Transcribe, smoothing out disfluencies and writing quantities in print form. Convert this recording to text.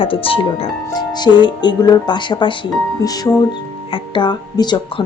ছিল না, সে এগুলোর পাশাপাশি ভীষণ একটা বিচক্ষণ।